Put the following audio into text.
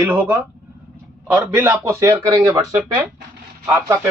Bill होगा और bill आपको शेयर करेंगे व्हाट्सएप पे। आपका।